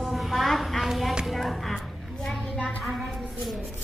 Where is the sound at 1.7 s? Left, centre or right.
Centre.